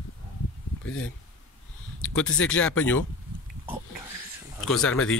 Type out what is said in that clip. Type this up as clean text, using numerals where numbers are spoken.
Pois é. Quantas é que já apanhou? Oh, com as armadilhas.